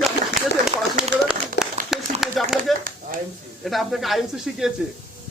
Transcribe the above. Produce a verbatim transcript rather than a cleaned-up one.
আপনি শিখেছেন পড়াশোনা করে? কে শিখিয়েছে আপনাকে? এটা আপনাকে আইএমসি শিখিয়েছে।